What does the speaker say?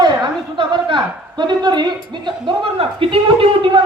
आम्ही सुद्धा बरं का कधीतरी बरोबर ना, किती मोठी मोठी.